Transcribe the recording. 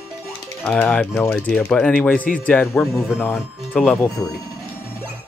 I have no idea. But anyways, he's dead. We're moving on to level 3.